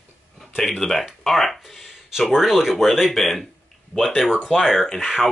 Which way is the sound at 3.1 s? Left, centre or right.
Centre.